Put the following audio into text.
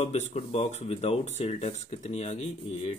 Biscuit box without sale tax कितनी आ गई?